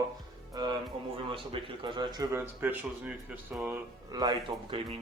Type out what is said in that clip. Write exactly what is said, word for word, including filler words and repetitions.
Em, omówimy sobie kilka rzeczy, więc pierwszą z nich jest to Light Up Gaming.